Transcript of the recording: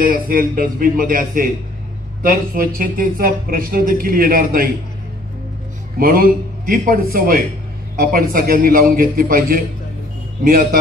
असेल, डस्टबिनमध्ये असेल तर स्वच्छतेचा प्रश्न देखील येणार नाही. म्हणून ती पण सवय आपण सगळ्यांनी लावून घेतली पाहिजे. मी आता.